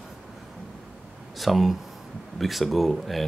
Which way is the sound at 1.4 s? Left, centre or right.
Centre.